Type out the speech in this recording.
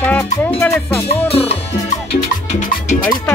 Póngale sabor. Ahí está.